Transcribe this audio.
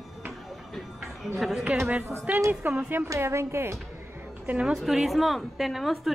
Se los quiere ver sus tenis, como siempre, ya ven que tenemos turismo.